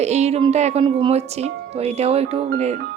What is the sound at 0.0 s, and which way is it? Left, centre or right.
Speech, right.